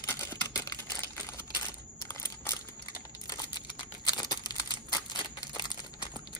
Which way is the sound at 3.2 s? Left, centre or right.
Centre.